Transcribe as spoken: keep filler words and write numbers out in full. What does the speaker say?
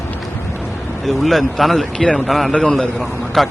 இது உள்ள டனல் கீழே நம்ம டனல் அண்டர் கிரவுண்டில் இருக்கிறோம். மக்கா.